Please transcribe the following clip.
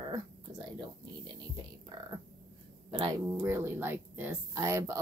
Because I don't need any paper. But I really like this. I have